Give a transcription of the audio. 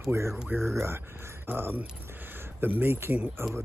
Where we're the making of a